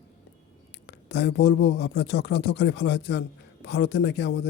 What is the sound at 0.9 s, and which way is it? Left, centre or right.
Speech, left.